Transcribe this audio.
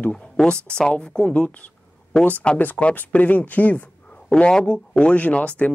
Os salvo-condutos, os habeas corpus preventivo. Logo, hoje nós temos